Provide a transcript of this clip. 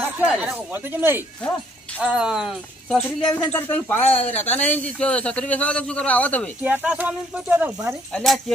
અરે, ઊભો તો કેમ નહીં? હા? છત્રી લેવી છે ને તારે તમે રહેતા નહીં, છત્રી વેચવા તો શું કરવા આવો તમે? કેતા સ્વામી પૂછ્યો તો ઉભા રે. અલ્યા.